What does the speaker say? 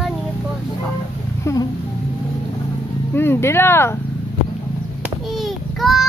Ini bosok. Endi lho? Iko.